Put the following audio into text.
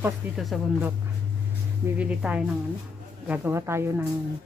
Tapos dito sa bundok, bibili tayo ng ano, gagawa tayo ng